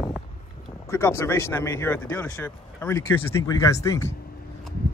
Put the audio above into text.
Quick observation I made here at the dealership. I'm really curious to think what you guys think.